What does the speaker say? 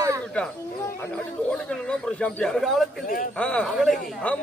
விட்டான். அந்த அடிச்சு ஓடிக்கணும் அப்புறம் சாம்பியார். ஒரு காலத்தில் அகலகி.